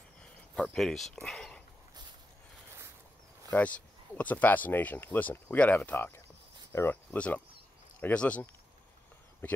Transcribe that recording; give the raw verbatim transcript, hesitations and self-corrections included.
Part pities. Guys, what's the fascination? Listen, we gotta have a talk. Everyone, listen up. Are you guys listening?